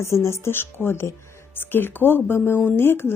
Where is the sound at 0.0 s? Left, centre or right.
Left.